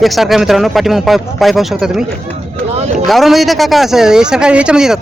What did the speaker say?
एकसारखा आहे मित्रांनो. पाठीमाग पाय पाय पाहू शकता तुम्ही. गावरानमध्ये येतात काका, असं हे सरकार याच्यामध्ये येतात.